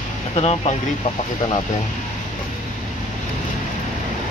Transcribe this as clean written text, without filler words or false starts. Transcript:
Ito naman pang grid, papakita natin.